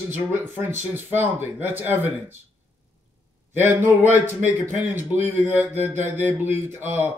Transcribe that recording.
since founding. That's evidence. They had no right to make opinions believing that they believed.